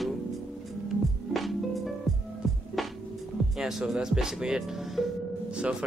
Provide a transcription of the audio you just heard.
Yeah, so that's basically it. So for